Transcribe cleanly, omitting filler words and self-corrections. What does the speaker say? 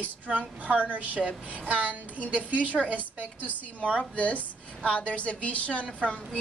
Strong partnership, and in the future expect to see more of this. There's a vision from,